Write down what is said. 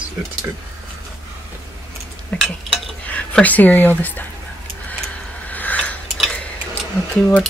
It's good. Okay. For cereal this time. Okay, what?